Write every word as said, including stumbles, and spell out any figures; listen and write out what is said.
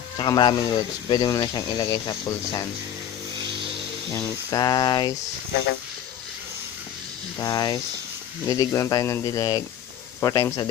Tsaka maraming roots, pwede mo na siyang ilagay sa full sun. Yan guys. Guys, dilig lang tayo ng dilig. Four times a day.